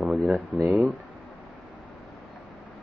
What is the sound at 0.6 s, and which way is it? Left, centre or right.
Speech, right.